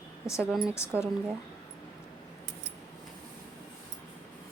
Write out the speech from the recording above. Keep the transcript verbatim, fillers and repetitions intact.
हे सगळं मिक्स करून घ्या.